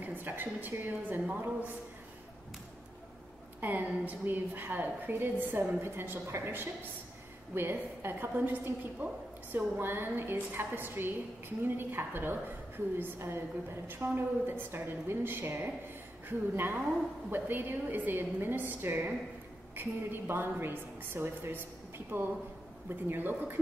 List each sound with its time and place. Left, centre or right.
0.0 s a woman's voice: right
3.6 s a woman's voice: right